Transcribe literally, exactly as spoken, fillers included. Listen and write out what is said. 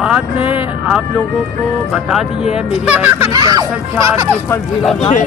बाद में आप लोगों को बता दी है मेरी I D Faisal Shah triple zero nine.